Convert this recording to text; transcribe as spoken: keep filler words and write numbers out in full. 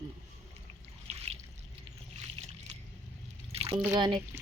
ముందుగానే.